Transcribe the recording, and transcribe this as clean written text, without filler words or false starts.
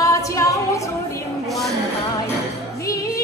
交出灵元代。